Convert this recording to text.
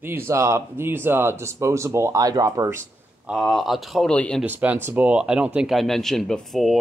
These disposable eyedroppers are totally indispensable. I don't think I mentioned before.